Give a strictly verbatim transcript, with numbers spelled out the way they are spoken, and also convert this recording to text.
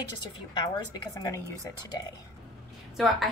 Just a few hours because I'm gonna use it today. So I